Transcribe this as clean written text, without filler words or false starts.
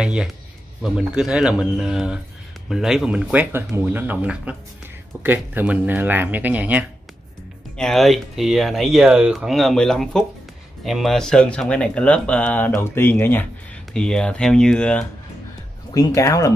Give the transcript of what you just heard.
Như vậy và mình cứ thế là mình lấy và mình quét thôi, mùi nó nồng nặc lắm. Ok, thì mình làm nha cả nhà nha. Nhà ơi, thì nãy giờ khoảng 15 phút em sơn xong cái này, cái lớp đầu tiên cả nhà. Thì theo như khuyến cáo là.